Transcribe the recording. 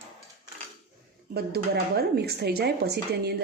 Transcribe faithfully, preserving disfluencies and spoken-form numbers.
બધું બરાબર મિક્સ થઈ જાય પછી તેની અંદર.